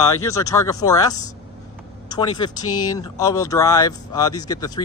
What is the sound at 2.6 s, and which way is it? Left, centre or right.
Speech, left.